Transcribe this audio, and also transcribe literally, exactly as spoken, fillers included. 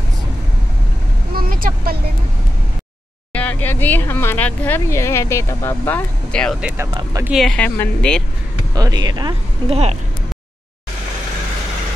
Mummy चप्पल देना। आ गया जी हमारा घर। ये है देता बाबा, जय हो देता बाबा की। ये है मंदिर और ये रहा घर।